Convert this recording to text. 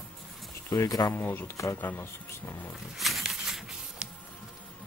Что игра может, как она, собственно, может.